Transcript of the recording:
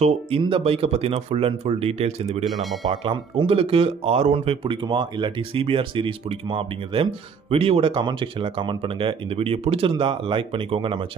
So இந்த பைக்கை பற்றின full and full details இந்த வீடியோவில் நம்ம பார்க்கலாம். உங்களுக்கு R15 பிடிக்குமா இல்லாட்டி CBR series பிடிக்குமா அப்படிங்கிறத வீடியோவோட கமெண்ட் செக்ஷனில் கமெண்ட் பண்ணுங்கள். இந்த வீடியோ பிடிச்சிருந்தா லைக் பண்ணிக்கோங்க. நம்ம